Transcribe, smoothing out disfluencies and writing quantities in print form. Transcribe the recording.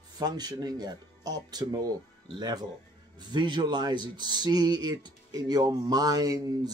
functioning at optimal level. Visualize it, see it in your mind's